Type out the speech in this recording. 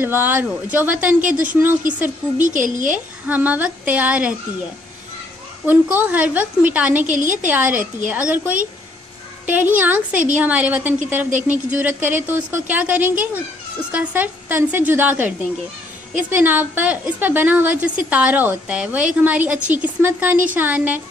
तलवार हो जो वतन के दुश्मनों की सरकूबी के लिए हमा वक्त तैयार रहती है, उनको हर वक्त मिटाने के लिए तैयार रहती है। अगर कोई टेढ़ी आंख से भी हमारे वतन की तरफ देखने की ज़रूरत करे तो उसको क्या करेंगे, उसका सर तन से जुदा कर देंगे। इस बिना पर इस पर बना हुआ जो सितारा होता है वो एक हमारी अच्छी किस्मत का निशान है।